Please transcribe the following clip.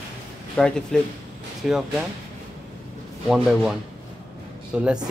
Try to flip three of them one by one. So let's see.